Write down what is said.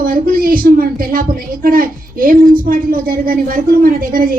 వర్కులు చేసినాం మనం తెల్లాపూర్లో. ఎక్కడ ఏ మున్సిపాలిటీలో జరగని వర్కులు మన దగ్గర.